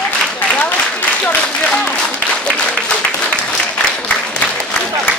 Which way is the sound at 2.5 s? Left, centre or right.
Centre.